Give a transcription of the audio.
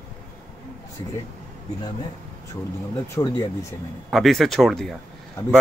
Cigarette पीना मैं छोड़ दूंगा, मतलब छोड़ दिया अभी से मैंने। अभी से छोड़ दिया। अभी।